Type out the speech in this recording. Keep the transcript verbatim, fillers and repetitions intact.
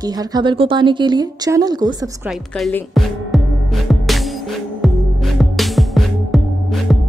की हर खबर को पाने के लिए चैनल को सब्सक्राइब कर लें।